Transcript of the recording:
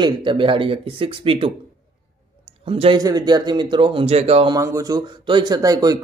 રીતે બેહાડી શકીએ? 6p2. સમજાય છે વિદ્યાર્થી મિત્રો, હું જે કહેવા માંગુ છું? તોય છતાંય કોઈ.